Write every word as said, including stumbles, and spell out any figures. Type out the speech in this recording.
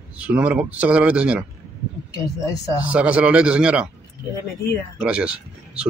Su nombre, sácase los lentes, señora. Que esa. Sácase los lentes, señora. Quiere medida. Gracias. Su